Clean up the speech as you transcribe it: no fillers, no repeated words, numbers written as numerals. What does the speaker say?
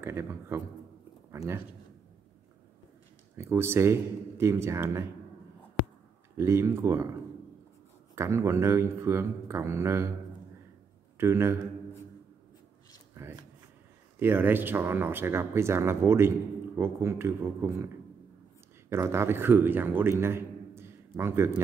Cái này bằng 0 bạn nhé. Câu C tìm chẳng hạn này, lim của căn của n bình phương cộng n trừ n. Đấy. Thì ở đây nó sẽ gặp cái dạng là vô định, vô cùng trừ vô cùng. Do đó ta phải khử dạng vô định này bằng việc.